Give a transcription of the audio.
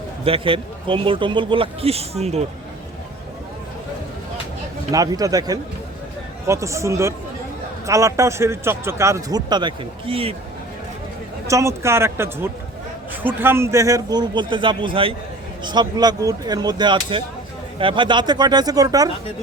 দেখেন কম্বল টম্বলগুলা কি সুন্দর, নাভিটা দেখেন কত সুন্দর, কালারটাও সেই চকচকে, আর ঝুটটা দেখেন কি চমৎকার একটা ঝুট। সুঠাম দেহের গরু বলতে যা বোঝাই সবগুলা গুড় এর মধ্যে আছে। ভাই দাঁতে কয়টা আছে গরুটার?